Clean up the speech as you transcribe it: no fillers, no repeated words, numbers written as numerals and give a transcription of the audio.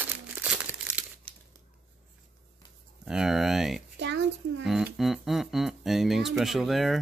All right. Down's mine. Anything special there?